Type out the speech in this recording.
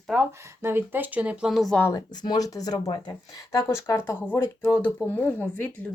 Справ, навіть те, що не планували, зможете зробити. Також карта говорить про допомогу від людей.